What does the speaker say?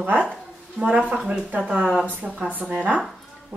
مرافق بالبطاطا مسلوقة صغيرة.